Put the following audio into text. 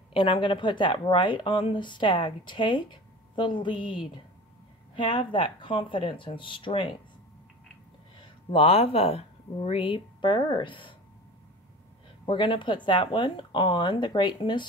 And I'm going to put that right on the stag. Take the lead. Have that confidence and strength. Lava Rebirth. We're going to put that one on the Great